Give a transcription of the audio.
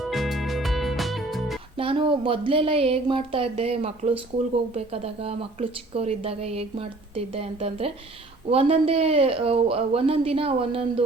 ನಾನು ಮೊದಲೆಲ್ಲ ಹೇಗೆ ಮಾಡ್ತಾಯಿದ್ದೆ, ಮಕ್ಕಳು ಸ್ಕೂಲ್ಗೆ ಹೋಗ್ಬೇಕಾದಾಗ, ಮಕ್ಕಳು ಚಿಕ್ಕವರಿದ್ದಾಗ ಹೇಗೆ ಮಾಡ್ತಿದ್ದೆ ಅಂತಂದರೆ, ಒಂದೊಂದೇ ಒಂದೊಂದು ದಿನ ಒಂದೊಂದು.